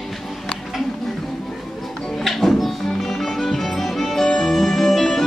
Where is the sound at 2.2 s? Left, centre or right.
Centre.